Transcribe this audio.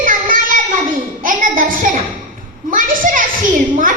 നന്നായാൽ മതി എന്ന ദർശനം മനുഷ്യരാശിയിൽ.